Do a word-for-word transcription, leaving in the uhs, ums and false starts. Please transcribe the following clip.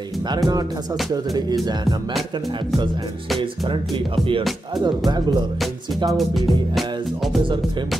Marina Tessa Cassidy is an American actress and she is currently appears as a regular in Chicago P D as Officer Kim.